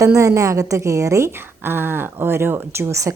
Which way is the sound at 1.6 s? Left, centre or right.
Right.